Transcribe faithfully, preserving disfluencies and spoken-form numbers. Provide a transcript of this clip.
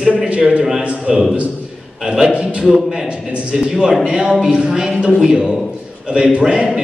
Sit up in your chair with your eyes closed. I'd like you to imagine it's as if you are now behind the wheel of a brand new.